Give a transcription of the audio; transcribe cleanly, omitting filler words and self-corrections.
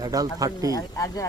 Adult 30।